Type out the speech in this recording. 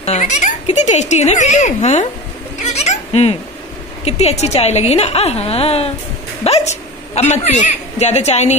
हाँ, कितनी टेस्टी है ना टीटू। हाँ, कितनी अच्छी चाय लगी ना। आहा, बस अब मत पियो ज्यादा चाय नहीं।